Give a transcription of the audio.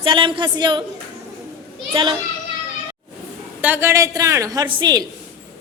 ચાલો, એમ ખસી જાઓ. ચાલો, તગડે ત્રણ, હર્ષિલ.